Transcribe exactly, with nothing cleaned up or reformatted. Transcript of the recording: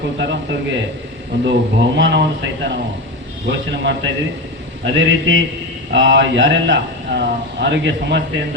ಕೊಳ್ತಾರೋ ಅಂಥವ್ರಿಗೆ ಒಂದು ಬಹುಮಾನವನ್ನು ಸಹಿತ ನಾವು ಘೋಷಣೆ ಮಾಡ್ತಾ ಇದ್ದೀವಿ. ಅದೇ ರೀತಿ ಆ, ಯಾರೆಲ್ಲ ಆ, ಆರೋಗ್ಯ ಸಮಸ್ಯೆಯಿಂದ.